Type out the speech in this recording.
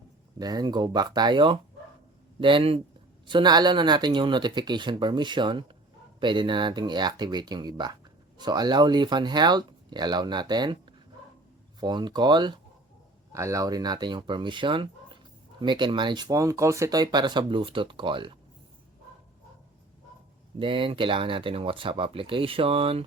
Then, go back tayo. Then, so na-allow na natin yung notification permission. Pwede na natin i-activate yung iba. So, allow Lifan Health, i-allow natin. Phone call, allow rin natin yung permission. Make and manage phone calls, ito ay para sa Bluetooth call. Then, kailangan natin ng WhatsApp application.